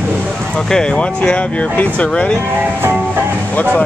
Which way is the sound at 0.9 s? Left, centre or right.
Left.